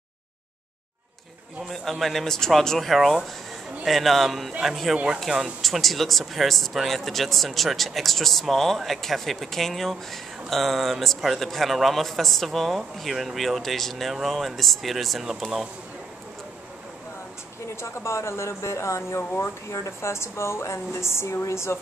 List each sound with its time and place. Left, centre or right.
1.7 s speech: centre
4.9 s speech: centre
5.6 s speech: centre
17.7 s speech: left
19.7 s a woman's voice: left